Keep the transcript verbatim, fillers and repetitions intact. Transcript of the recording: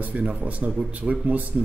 Dass wir nach Osnabrück zurück mussten.